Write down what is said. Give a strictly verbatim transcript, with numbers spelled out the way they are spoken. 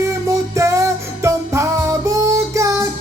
못했던 바보.